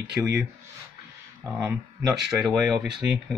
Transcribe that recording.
Kill you. Not straight away, obviously.